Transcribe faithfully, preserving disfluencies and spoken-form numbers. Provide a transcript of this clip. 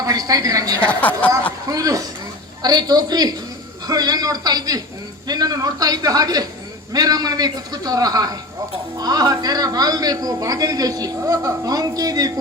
ಬಡಿಸ್ತಾ ಇದ್ದಿ ನಂಗೆ ಈಗ. ಹೌದು. ಅರೆ ಚೋಕ್ರಿ, ಏನ್ ನೋಡ್ತಾ ಇದ್ದಿ? ನಿನ್ನನ್ನು ನೋಡ್ತಾ ಇದ್ದ ಹಾಗೆ ಮೇರಾ ಮನ ಮೇ ಕುಚ್ ಕುಚ್ हो रहा है. आह, तेरा बाल देखो बादल जैसी, आंखें देखो.